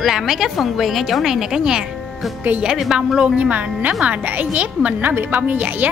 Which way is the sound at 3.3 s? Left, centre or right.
Right.